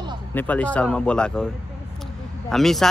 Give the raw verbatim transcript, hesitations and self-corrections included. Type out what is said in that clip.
नेपाली स्टाइलमा बोलाएको हामी।